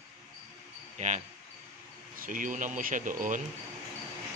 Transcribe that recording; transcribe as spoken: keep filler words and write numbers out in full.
Yan. So, iuna mo siya doon.